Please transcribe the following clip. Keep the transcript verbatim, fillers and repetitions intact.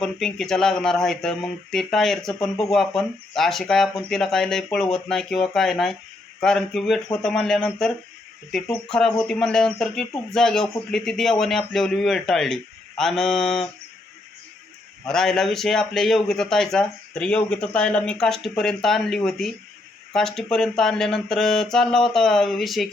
पण पिंकीच्या लागणार आहे. तर मग ते टायरचं पण बघू आपण. असे काय आपण तिला काय लय पळवत नाही किंवा काय नाही, कारण की वेट होतं म्हणल्यानंतर ते टूप खराब होती म्हणल्यानंतर ती टूप जाग्यावर फुटली, ती देवाने आपल्यावली वेळ टाळली. आणि राहिला विषय आपल्या योगिता ताईचा, तर योगिता ताईला मी काष्टीपर्यंत आणली होती. काष्टीपर्यंत आणल्यानंतर चालला होता विषय.